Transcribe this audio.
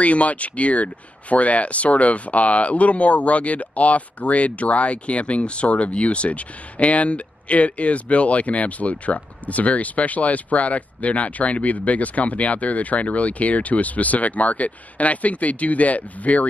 Much geared for that sort of a little more rugged, off-grid, dry camping sort of usage. And it is built like an absolute truck. It's a very specialized product. They're not trying to be the biggest company out there. They're trying to really cater to a specific market. And I think they do that very